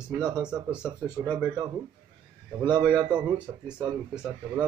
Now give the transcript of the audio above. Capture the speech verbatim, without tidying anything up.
बिस्मिल्लाह खान साहब का सबसे छोटा बेटा हूँ। तबला बजाता हूँ, छत्तीस साल उनके साथ तबला।